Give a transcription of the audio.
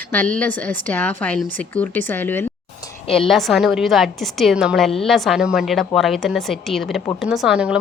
നല്ല സ്റ്റാഫായാലും സെക്യൂരിറ്റീസ് ആയാലും എല്ലാ സാധനവും ഒരുവിധം അഡ്ജസ്റ്റ് ചെയ്ത് നമ്മളെല്ലാ സാധനവും വണ്ടിയുടെ പുറകിൽ തന്നെ സെറ്റ് ചെയ്തു. പിന്നെ പൊട്ടുന്ന സാധനങ്ങൾ.